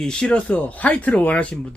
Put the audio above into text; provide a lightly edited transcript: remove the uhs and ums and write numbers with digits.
싫어서 화이트를 원하신 분들.